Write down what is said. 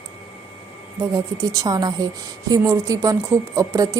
बघा किती छान आहे ही मूर्ती पण खूप अप्रतिम.